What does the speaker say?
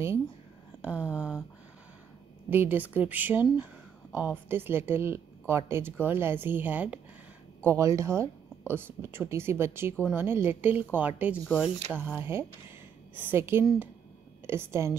The description of this little cottage girl as he had called her. उस छोटी सी बच्ची को उन्होंने little cottage girl कहा है सेकंड स्टैंजा।